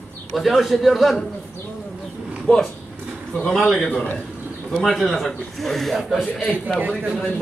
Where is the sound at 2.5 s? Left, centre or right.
Centre.